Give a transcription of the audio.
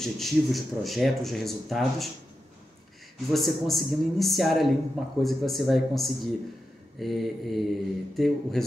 Objetivos, de projetos, de resultados, e você conseguindo iniciar ali uma coisa que você vai conseguir ter o